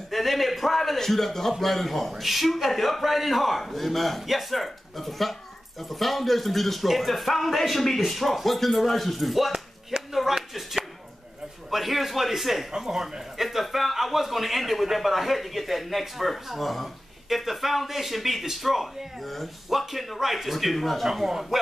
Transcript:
That they may privately shoot at the upright in heart. Shoot at the upright in heart. Amen. Yes, sir. If the foundation be destroyed. If the foundation be destroyed. What can the righteous do? What can the righteous do? But here's what he said. Come on now. If I was going to end it with that, but I had to get that next verse. If the foundation be destroyed, yes, what can the righteous do? Come on. Well,